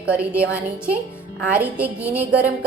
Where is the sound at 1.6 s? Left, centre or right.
Centre.